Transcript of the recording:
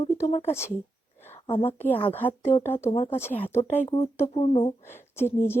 তোমার কাছে? আমাকে আঘাত দেওয়াটা তোমার কাছে এতটাই গুরুত্বপূর্ণ যে নিজের।